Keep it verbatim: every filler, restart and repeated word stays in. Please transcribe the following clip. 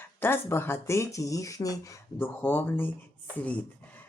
та збагатить їхній духовний світ.